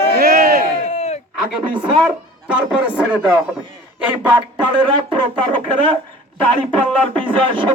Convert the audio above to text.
আগে বিচার, তারপরে ছেড়ে দেওয়া হবে। এই বাটপাড়েরা, প্রতারকেরা দাঁড়িপাল্লার বিজয়।